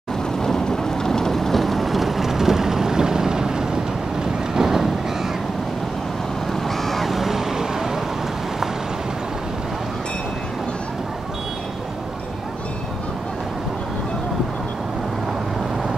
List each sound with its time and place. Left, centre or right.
0.4 s vehicle: centre
6.8 s vehicle: centre
7.1 s vehicle: centre